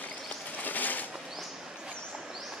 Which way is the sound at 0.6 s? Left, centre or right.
Left.